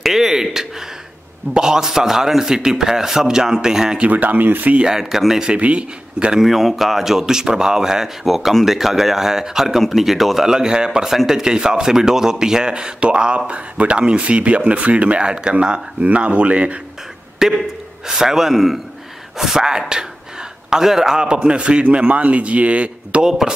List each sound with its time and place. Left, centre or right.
0.0 s a sound: centre
1.5 s speech: centre
4.1 s speech: right
4.8 s speech: centre
5.6 s a man's voice: right
6.4 s speech: centre
9.7 s speech: centre
10.5 s speech: centre
11.1 s speech: centre; by 16.8 s right
17.4 s a man's voice: centre; by 23.2 s right
23.2 s speech: centre